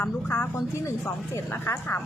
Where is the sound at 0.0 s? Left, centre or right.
Left.